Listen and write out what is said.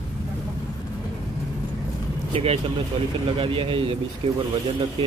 Guys हमने solution लगा दिया है। अब इसके ऊपर वजन रख के।